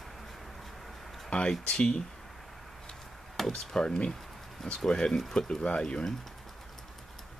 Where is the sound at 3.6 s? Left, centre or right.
Centre.